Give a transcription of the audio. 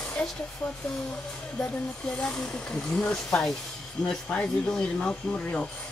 Esta foto é da Dona Piedade e de quem? Dos meus pais e de um irmão que morreu.